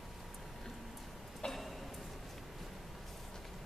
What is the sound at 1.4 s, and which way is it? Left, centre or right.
Tick-tock, left.